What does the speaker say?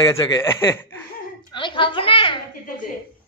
গেছে ওকে। আমি খাবো না।